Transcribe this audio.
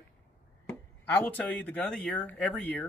I will tell you the gun of the year every year.